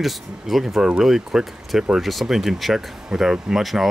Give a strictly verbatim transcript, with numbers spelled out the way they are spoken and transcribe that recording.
Just looking for a really quick tip or just something you can check without much knowledge.